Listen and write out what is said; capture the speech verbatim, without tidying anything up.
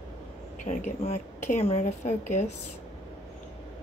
Try to get my camera to focus.